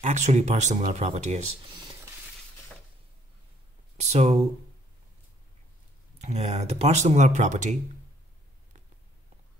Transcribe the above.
Actually partial molar property is. So the partial molar property.